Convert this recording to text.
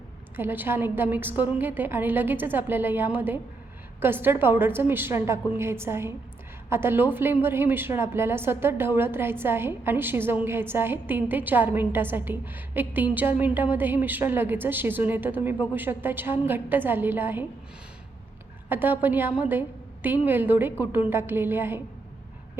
याला छान एकदा मिक्स करून घेते आणि लगेचच आपल्याला यामध्ये कस्टर्ड पावडरचं मिश्रण टाकून घ्यायचं आहे. आता लो फ्लेमवर हे मिश्रण आपल्याला सतत ढवळत राहायचं आहे आणि शिजवून घ्यायचं आहे 3 ते 4 मिनिटासाठी. एक 3-4 मिनिटामध्ये हे मिश्रण लगेचच शिजून येतं. तुम्ही बघू शकता छान घट्ट झालेलं आहे. आता आपण यामध्ये 3 वेलदोडे कुटून टाकलेले आहे.